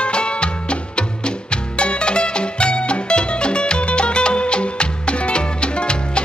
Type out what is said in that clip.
(no speech)